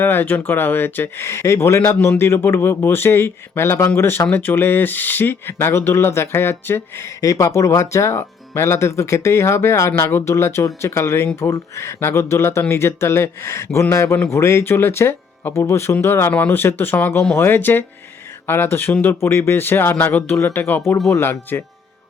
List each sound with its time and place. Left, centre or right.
0.0 s speech: left
1.8 s speech: left
7.2 s speech: left